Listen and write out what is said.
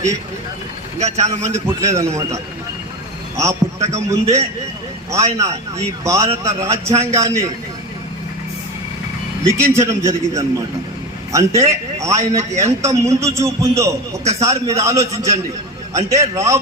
ఇంకా చాలా మంది పుట్టలేదన్నమాట. ఆ పుట్టక ముందే ఆయన ఈ భారత రాజ్యాంగాన్ని లిఖించడం జరిగిందనమాట. అంటే ఆయనకి ఎంత ముందు చూపుందో ఒక్కసారి మీరు ఆలోచించండి. అంటే.